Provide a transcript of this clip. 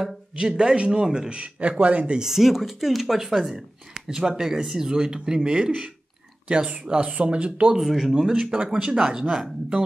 De 10 números é 45, o que que a gente pode fazer? A gente vai pegar esses 8 primeiros, que é a soma de todos os números pela quantidade, não é? Então,